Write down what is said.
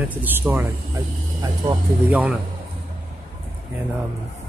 Into the store and I talked to the owner, and